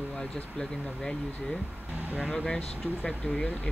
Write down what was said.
So I'll just plug in the values here. Remember guys, 2 factorial